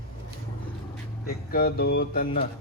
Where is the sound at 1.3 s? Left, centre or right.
Left.